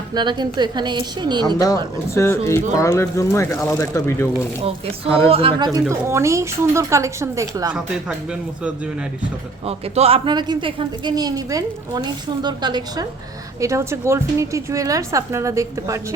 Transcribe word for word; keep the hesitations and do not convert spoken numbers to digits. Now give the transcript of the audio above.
আপনারা কিন্তু এখানে এসে নিয়ে নিতে আমরা পারবেন। হচ্ছে এই পার্লের জন্য একটা আলাদা একটা ভিডিও করব। ওকে, সো আমরা হারের জন্য একটা কিন্তু ভিডিও করব। অনেক সুন্দর কালেকশন দেখলাম। সাথেই থাকবেন মুসরাত জিবিন আইডির সাথে। ওকে, তো আপনারা কিন্তু এখান থেকে নিয়ে নেবেন, অনেক সুন্দর কালেকশন। এটা হচ্ছে গোল্ডফিনিটি জুয়েলার্স, আপনারা দেখতে পাচ্ছেন।